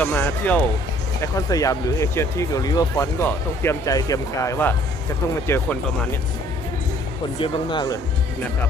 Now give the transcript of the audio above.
มาเที่ยวไอคอนสยามหรือเอเชียทีคหรือริเวอร์ฟรอนต์ก็ต้องเตรียมใจเตรียมกายว่าจะต้องมาเจอคนประมาณเนี้ย คนเยอะมากๆเลยนะครับ